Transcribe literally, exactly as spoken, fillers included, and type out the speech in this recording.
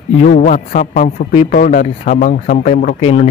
Yo, what's up, Pamfu people dari Sabang sampai Merauke, Indonesia.